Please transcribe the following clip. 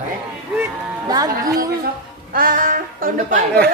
Daging. Tahun depan.